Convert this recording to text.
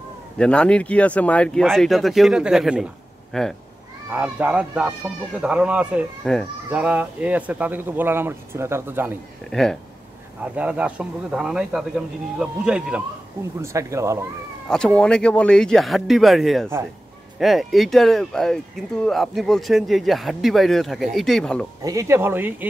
যে নানির কি আছে মায়ের কি আছে এটা তো কেউ দেখেনি। হ্যাঁ, আর যারা দাঁত সম্পর্কে ধারণা আছে, হ্যাঁ, যারা এ আছে তাদেরকে তো বলার আমার কিছু না, তারা তো জানেই। হ্যাঁ, আর যারা দাঁত সম্পর্কে ধারণা নাই তাদেরকে আমি জিনিসগুলো বুঝাই দিলাম কোন কোন সাইডগুলো ভালো হবে। আচ্ছা, অনেকে বলে এই যে হাড্ডি বাইর হয়ে আছে, হ্যাঁ, এইটার কিন্তু আপনি বলছেন যে এই যে হাড্ডি বাইর হয়ে থাকে এইটাই ভালো। হ্যাঁ, এইটাই ভালো।